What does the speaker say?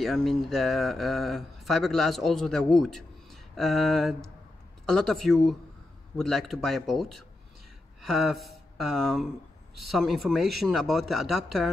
I mean the fiberglass, also the wood. A lot of you would like to buy a boat, have some information about the adapter.